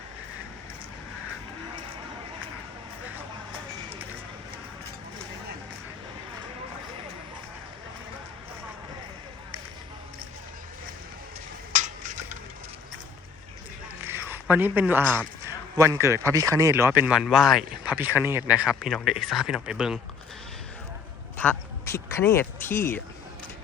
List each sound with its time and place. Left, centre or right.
11.7 s stir: right
14.0 s speech: centre
21.3 s quack: centre